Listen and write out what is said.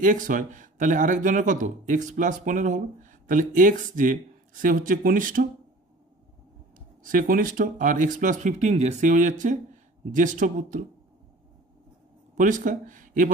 X হয়, তাহলে আরেকজনের কত? এক্স প্লাস 15 হবে। তাহলে এক্স যে সে হচ্ছে কনিষ্ঠ, সে কনিষ্ঠ, আর এক্স প্লাস 15 যে সে হয়ে যাচ্ছে জ্যেষ্ঠ পুত্র। পরিষ্কার? এরপর।